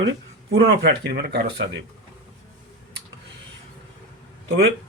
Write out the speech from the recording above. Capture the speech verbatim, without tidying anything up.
পুরনো ফ্ল্যাট কিনবেন কারোর সাথে। তবে।